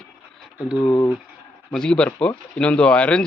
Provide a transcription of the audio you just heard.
ಒಂದು ಮಜ್ಜಿಗೆ ಬರ್ಪು, ಇನ್ನೊಂದು ಆರೆಂಜ್.